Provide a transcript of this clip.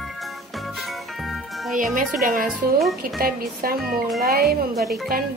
Bayamnya sudah masuk, kita bisa mulai memberikan